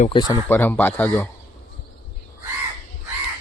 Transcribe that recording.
Location ઉપર હમ પાછા જો.